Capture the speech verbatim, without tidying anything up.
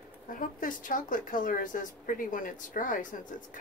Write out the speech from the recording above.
I hope this chocolate color is as pretty when it's dry, since it's